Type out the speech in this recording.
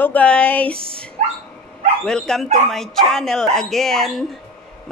Hello guys! Welcome to my channel again.